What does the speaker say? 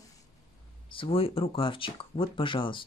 свой рукавчик. Вот, пожалуйста.